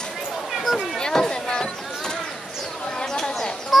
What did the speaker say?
你要喝水吗？你要不要喝水？